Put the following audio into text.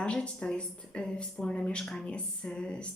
To jest wspólne mieszkanie z